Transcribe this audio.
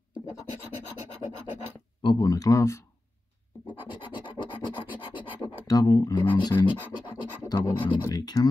Bobble and a glove. Double and a mountain. Double and a cannon.